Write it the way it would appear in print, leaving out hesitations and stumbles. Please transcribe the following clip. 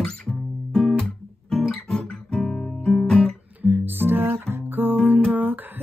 Stop going all